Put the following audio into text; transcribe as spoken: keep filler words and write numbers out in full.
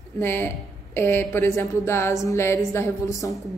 né? É, por exemplo, das mulheres da Revolução